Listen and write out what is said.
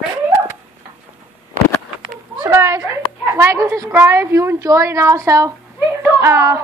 So guys, like and subscribe if you enjoyed, and also,